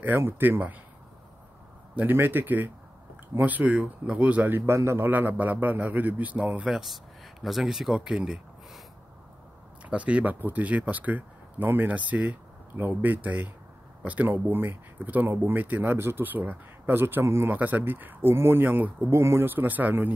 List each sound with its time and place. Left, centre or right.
0.0 s speech: right
2.0 s speech: right
6.7 s speech: centre
9.8 s speech: centre; by 17.5 s right
17.5 s speech: right